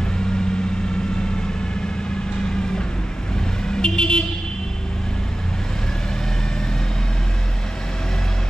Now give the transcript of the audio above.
(no speech)